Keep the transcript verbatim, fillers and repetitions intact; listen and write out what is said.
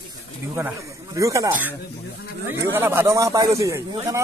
বিহু খানা। বিহু খানা, বিহু খানা ভাদ মাহ পাই গৈছে।